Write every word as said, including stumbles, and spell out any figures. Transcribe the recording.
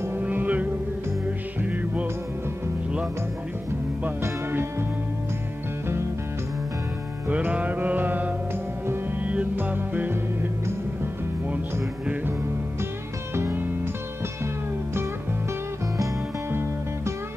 Only she was lying by me, then I'd lie in my bed once again.